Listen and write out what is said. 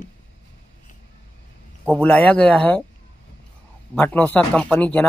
को बुलाया गया है। भटनौसा कंपनी जना।